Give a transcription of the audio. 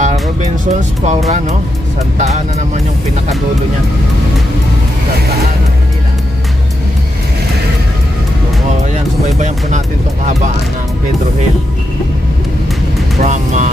Robinsons Faura, no? Santa Ana naman yung pinakadulo niya. Santa Ana, Manila. So, ayan, subaybayan po natin itong kahabaan ng Pedro Gil from